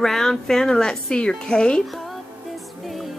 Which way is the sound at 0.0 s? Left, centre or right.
Centre.